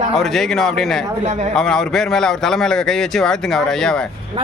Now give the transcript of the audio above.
அவர் ஜெயிக்கணும் அப்படின்னு. அவர் பேர் மேலே, அவர் தலை மேலே கை வச்சு வாழ்த்துங்க அவர் ஐயாவை.